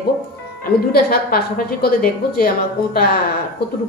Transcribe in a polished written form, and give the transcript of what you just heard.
আমি দুইটা স্বাদ পাশাপাশি করে দেখবো যে আমার কোনটা কতটুকু।